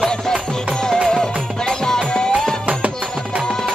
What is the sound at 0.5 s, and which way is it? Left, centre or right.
Music, centre.